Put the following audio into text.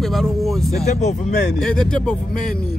Bwe balowooza. The table of men. The table of men.